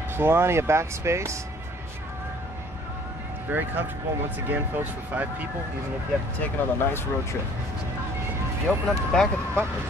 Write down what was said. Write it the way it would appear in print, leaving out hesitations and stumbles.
Plenty of back space. Very comfortable, once again, folks, for 5 people, even if you have to take it on a nice road trip. If you open up the back of the